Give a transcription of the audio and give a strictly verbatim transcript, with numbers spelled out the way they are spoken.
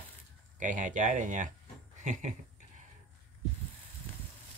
Cây hai trái đây nha.